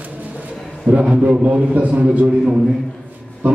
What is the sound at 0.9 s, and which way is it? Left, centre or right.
A man's voice, right.